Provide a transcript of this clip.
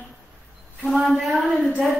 Come on down in the dead.